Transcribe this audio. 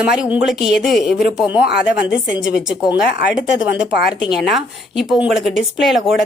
இந்த மாதிரி உங்களுக்கு எது விருப்பமோ அதை வந்து செஞ்சு வச்சுக்கோங்க. அடுத்தது வந்து பார்த்தீங்கன்னா இப்போ உங்களுக்கு டிஸ்பிளேல கூட